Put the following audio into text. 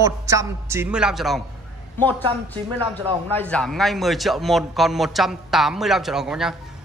195 triệu đồng. 195 triệu đồng, hôm nay giảm ngay 10 triệu, còn 185 triệu đồng các bác nhá.